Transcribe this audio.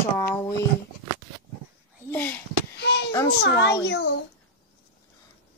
Sorry. I'm Hey, who are sorry. you?